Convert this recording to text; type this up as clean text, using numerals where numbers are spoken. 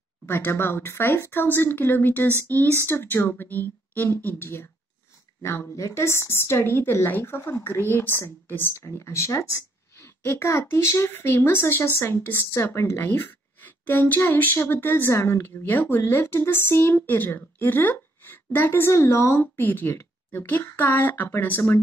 but about 5,000 kilometers east of Germany in India. Now let us study the life of a great scientist. आणि अशाच एका अतिशय famous अशा सायंटिस्टचं आपण life, त्यांच्या आयुष्याबद्दल जाणून घेऊया, who lived in the same era. Era, that is a long period, okay? काळ आपण असं म्हणतो.